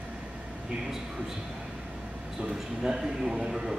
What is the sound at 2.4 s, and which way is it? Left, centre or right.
A man's voice, centre.